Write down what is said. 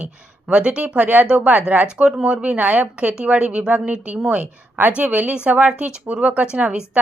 વધતી ફરિયાદો બાદ રાજકોટ, મોરબી નાયબ ખેતીવાડી વિભાગની ટીમોએ આજે વહેલી સવારથી જ પૂર્વ કચ્છના વિસ્તાર.